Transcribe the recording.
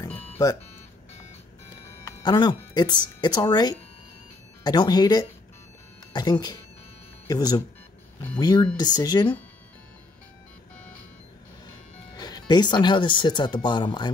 But I don't know. It's all right. I don't hate it. I think it was a weird decision. Based on how this sits at the bottom, I'm